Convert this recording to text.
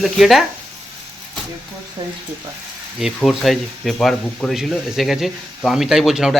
কি এটা? A4 size paper. A4 size paper book করেছিল, এসে গেছে। তো আমি তাই বলছিলাম ওটা।